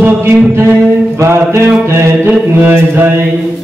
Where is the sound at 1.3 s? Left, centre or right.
Right.